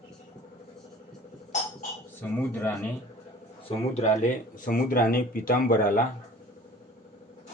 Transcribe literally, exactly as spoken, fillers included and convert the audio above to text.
समुद्राने समुद्राले समुद्राने पितांबराला.